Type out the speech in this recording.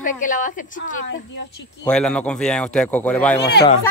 Que la va a hacer chiquita. Ay, Dios, chiquita. Juela no confía en usted, Coco, le va a demostrar.